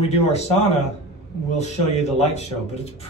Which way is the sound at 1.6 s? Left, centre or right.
Centre.